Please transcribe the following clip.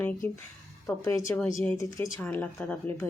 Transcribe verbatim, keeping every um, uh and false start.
की पपईचे भजी आहे तितके छान लागतात आपले भजी.